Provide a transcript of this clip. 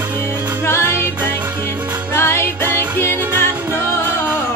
In, right back in, right back in, and I know.